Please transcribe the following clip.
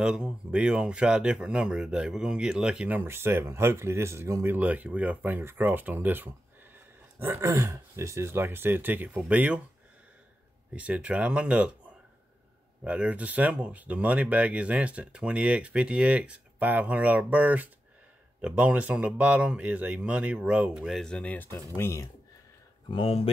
Another one. Bill, I'm going to try a different number today. We're going to get lucky number 7. Hopefully this is going to be lucky. We got fingers crossed on this one. This is, like I said, a ticket for Bill. He said, try him another one. Right there's the symbols. The money bag is instant. 20x, 50x, $500 burst. The bonus on the bottom is a money roll. That is an instant win. Come on, Bill.